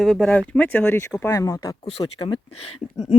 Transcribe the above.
Вибирають. Ми цьогоріч копаємо отак кусочками.